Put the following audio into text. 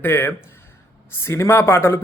అంటే సినిమా పాటలు.